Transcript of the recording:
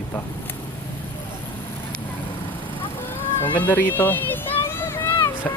Ito. So, ang ganda rito.